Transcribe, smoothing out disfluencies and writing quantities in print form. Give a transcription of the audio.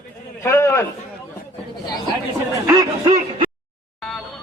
ছেড়ে দেবেন। দিক দিক।